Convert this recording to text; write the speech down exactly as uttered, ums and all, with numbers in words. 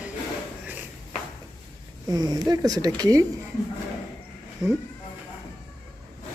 হুম, দেখো সেটা কি? হুম।